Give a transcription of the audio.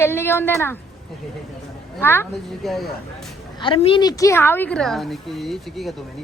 खेळणी घेऊन दे ना. हा, अरे मी निक्की हाव इकडं. निक्की चिकी का तुम्ही?